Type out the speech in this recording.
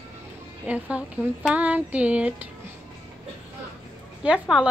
If I can find it. Yes, my love.